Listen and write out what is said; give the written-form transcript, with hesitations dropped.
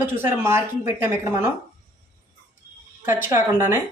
చూసారా, మార్కింగ్ పెట్టాము ఇక్కడ మనం ఖర్చు కాకుండానే.